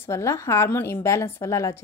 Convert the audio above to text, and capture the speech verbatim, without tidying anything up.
వల్ల, hormone imbalance వల్ల అలా.